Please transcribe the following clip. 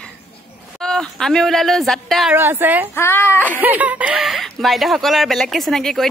আমি ওলালো, যাত্ৰা আৰু আছে। বাইদেউসকলৰ বেলেগকে চিনাকি কৰি।